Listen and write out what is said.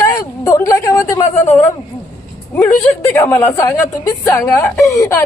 2 लाखामध्ये माझा नवरा मिळू शकते का मला सांगा, तुम्हीच सांगा.